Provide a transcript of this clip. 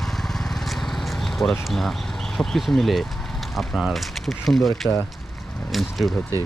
পড়াশোনা সব কিছু মিলে আপনার খুব সুন্দর একটা ইনস্টিটিউট হচ্ছে।